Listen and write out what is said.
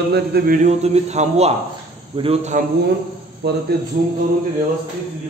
नाही तिथे व्हिडिओ तुम्ही थांबवा, व्हिडिओ थांबवून परत ते झूम करून ते व्यवस्थित.